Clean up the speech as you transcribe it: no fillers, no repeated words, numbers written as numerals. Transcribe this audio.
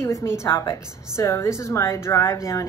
With me topics. So this is my drive down